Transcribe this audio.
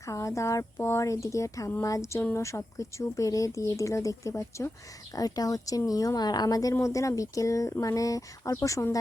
খাওয়া দাওয়ার পর এদিকে ঠাম্মার জন্য সব কিছু বেড়ে দিয়ে দিল, দেখতে পাচ্ছ। এটা হচ্ছে নিয়ম। আর আমাদের মধ্যে না বিকেল মানে অল্প সন্ধ্যা।